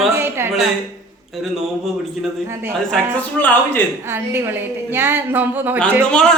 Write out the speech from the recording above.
നമ്മള് ഒരു നോമ്പ് പിടിക്കുന്നത് അത് സക്സസ്ഫുൾ ആവും ചെയ്തു. അടിപൊളിയായിട്ട് ഞാൻ നോമ്പ് നോറ്റ്. നന്ദമോളെ.